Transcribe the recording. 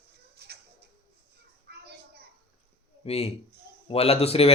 We. वला दुसरी.